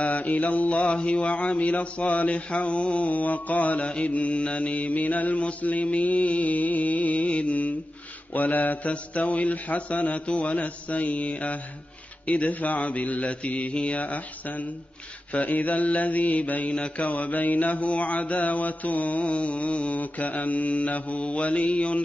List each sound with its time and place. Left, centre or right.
0.0 s mantra: left